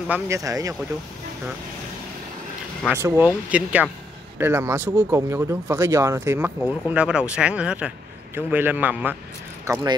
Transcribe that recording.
Bấm giá thể nha cô chú. Đó. Mã số 4 900. Đây là mã số cuối cùng nha cô chú. Và cái giò này thì mắt ngủ nó cũng đã bắt đầu sáng rồi hết rồi, chuẩn bị lên mầm á. Cọng này.